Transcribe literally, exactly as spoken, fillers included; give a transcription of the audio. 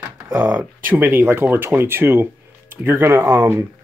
uh, too many, like over twenty-two, you're gonna, um,